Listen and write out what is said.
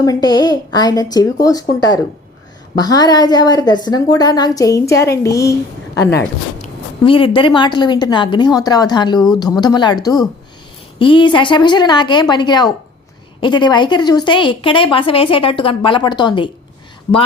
అంటే ఆయన చెవి కోసుకుంటారు. మహారాజా వారి దర్శనం కూడా నాకు చేయించారండి అన్నాడు. వీరిద్దరి మాటలు వింటున్న అగ్నిహోత్రావధానులు ధుమధుమలాడుతూ, ఈ శశభిషలు నాకేం పనికిరావు. ఇతడి వైఖరి చూస్తే ఇక్కడే బస వేసేటట్టు బలపడుతోంది. మా